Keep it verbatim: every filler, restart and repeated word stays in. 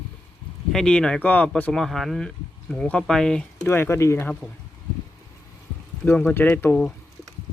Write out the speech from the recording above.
ให้ดีหน่อยก็ผสมอาหารหมูเข้าไปด้วยก็ดีนะครับผม ด้วงก็จะได้โต